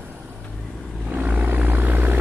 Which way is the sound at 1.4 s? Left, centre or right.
Right.